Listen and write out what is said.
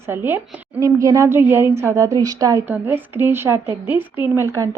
ಅಲ್ಲಿ. ನಿಮ್ಗೇನಾದರೂ ಇಯರಿಂಗ್ಸ್ ಯಾವುದಾದ್ರೂ ಇಷ್ಟ ಆಯಿತು ಅಂದರೆ ಸ್ಕ್ರೀನ್ಶಾಟ್ ತೆಗ್ದು ಸ್ಕ್ರೀನ್ ಮೇಲೆ ಕಾಣ್ತಾ.